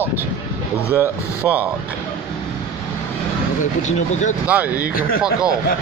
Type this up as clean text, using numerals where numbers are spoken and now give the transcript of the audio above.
The fuck? Okay, put in your pocket? No, you can fuck off.